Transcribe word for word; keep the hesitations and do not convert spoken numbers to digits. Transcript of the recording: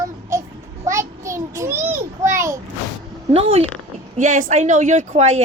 It's quiet. Quiet. No, y- yes, I know you're quiet.